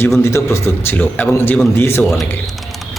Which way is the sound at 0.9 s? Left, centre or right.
Left.